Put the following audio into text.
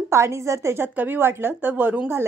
पाणी जर त्याच्यात कमी वाटलं तर वरून घालायचं.